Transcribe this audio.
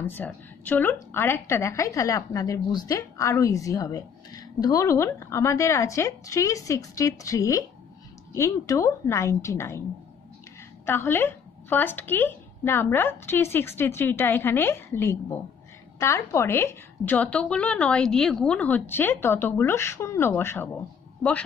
Answer. চলুন আর একটা দেখাই, তাহলে আপনাদের বুঝতে আরও ইজি হবে। ধরুন আমাদের আছে 363 ইন্টু 99। তাহলে ফার্স্ট কি না আমরা 363টা এখানে লিখব, তারপরে যতগুলো 9 দিয়ে গুণ হচ্ছে ততগুলো শূন্য বসাবো।